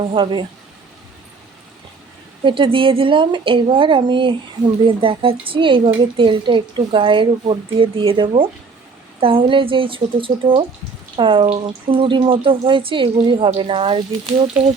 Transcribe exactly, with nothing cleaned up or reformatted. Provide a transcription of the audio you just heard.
হবে। এটা দিয়ে দিলাম। এবার আমি দেখাচ্ছি, এইভাবে তেলটা একটু গায়ের উপর দিয়ে দিয়ে দেবো, তাহলে যেই ছোট ছোট ফুলুরি মতো হয়েছে এগুলি হবে না। আর দ্বিতীয়ত।